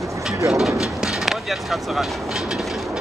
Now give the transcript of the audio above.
Und jetzt kannst du ran.